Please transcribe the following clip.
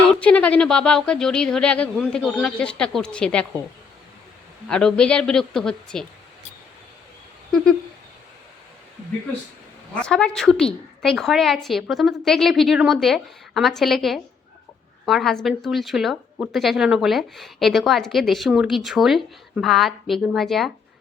উঠছে না, তার জন্য বাবা ওকে জড়িয়ে ধরে আগে ঘুম থেকে ওঠানোর চেষ্টা করছে, দেখো। আর ও বেজার বিরক্ত হচ্ছে। সবার ছুটি, তাই ঘরে আছে। প্রথমে তো দেখলে ভিডিওর মধ্যে আমার ছেলেকে আমার হাজব্যান্ড তুলছিল, উঠতে চাইছিল না বলে। এই দেখো আজকে দেশি মুরগির ঝোল, ভাত, বেগুন ভাজা।